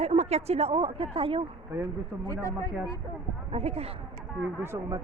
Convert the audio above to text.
Ay, umakyat sila, oh. Akyat tayo. Ayun, gusto mo na umakyat. Halika. Yung gusto umakyat.